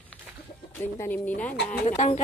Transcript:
Ito yung tanim ni nanay. Tatangka.